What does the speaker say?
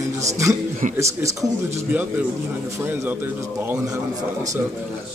And just it's cool to just be out there with, you know, your friends out there just balling, having fun. So.